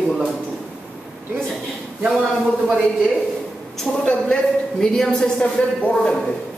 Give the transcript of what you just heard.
বললাম 2, ঠিক আছে? যেমন আমি বলতে পারি যে ছোট tablet, medium size tablet, বড় ট্যাবলেট।